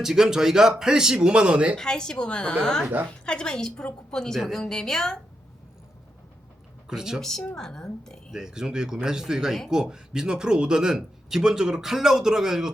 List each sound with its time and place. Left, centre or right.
0.0 s speech: centre
1.7 s speech: centre
6.8 s speech: centre
7.2 s speech: centre
8.3 s speech: centre